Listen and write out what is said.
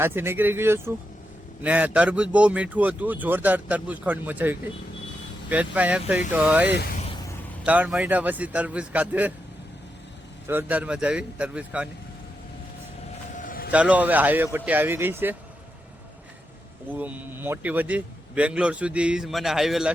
ત્યાંથી નીકળી ગયો છું ને તરબૂચ બહુ મીઠું હતું, જોરદાર તરબૂચ ખાવાની મજા આવી ગઈ. પેટમાં એમ થયું કે હય, 3 મહિના પછી તરબૂચ ખાધું, જોરદાર મજા આવી તરબૂચ ખાવાની. ચાલો, હવે હાઈવે પટ્ટી આવી ગઈ છે મોટી બધી, બેંગ્લોર સુધી મને હાઈવે.